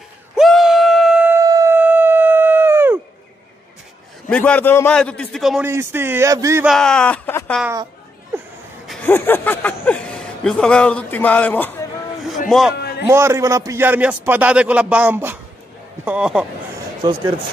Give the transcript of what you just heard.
Woo! Mi guardano male tutti sti comunisti, evviva! Mi stanno guardando tutti male, mo. Mo arrivano a pigliarmi a spadate con la bamba. No, sto scherzando.